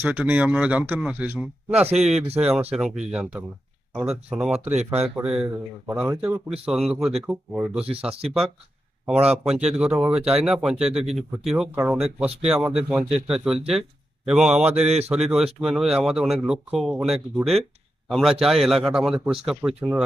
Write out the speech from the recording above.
বিষয়টা নিয়ে আপনারা জানতেন না সেই সময়? না, সেই বিষয়ে আমরা সেরকম কিছু জানতাম না। আমরা শোনা মাত্র এফআইআর করা হয়েছে। এবার পুলিশ তদন্ত করে দেখুক, ওর দোষী শাস্তি পাক। আমরা পঞ্চায়েতগতভাবে চাই না পঞ্চায়েতের কিছু ক্ষতি হোক, কারণ অনেক কষ্টে আমাদের পঞ্চায়েতটা চলছে এবং আমাদের এই solid waste management আমাদের অনেক লক্ষ্য অনেক দূরে। আমরা চাই এলাকাটা আমাদের পরিষ্কার পরিচ্ছন্ন।